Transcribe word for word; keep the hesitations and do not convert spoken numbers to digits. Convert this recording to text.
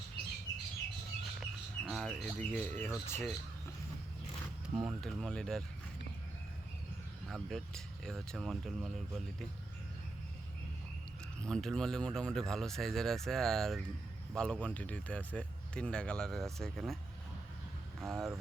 আর এদিকে এ হচ্ছে mantle মলিডার update. এ হচ্ছে মন্টেল মলের কোয়ালিটি। মন্টেল মলি মোটামুটি ভালো সাইজের আছে আর ভালো কোয়ান্টিটিতে আছে, তিনটা কালারের আছে এখানে। আর।